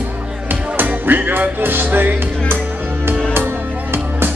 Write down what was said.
We got to stay.